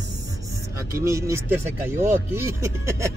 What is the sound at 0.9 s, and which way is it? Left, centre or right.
Speech, centre.